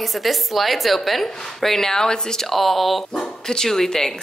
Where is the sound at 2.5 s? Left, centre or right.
Centre.